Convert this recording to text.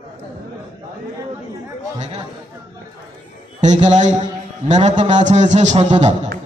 এই খেলায় man of the match হয়েছে সন্তুদা।